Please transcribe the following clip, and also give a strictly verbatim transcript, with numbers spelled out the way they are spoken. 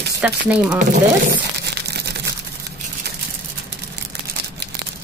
Steph's name on this.